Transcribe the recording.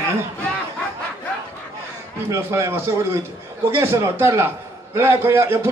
People are following us, so we do it. But guess what, Toddla, I like how you put.